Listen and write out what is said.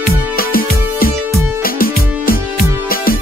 (no speech)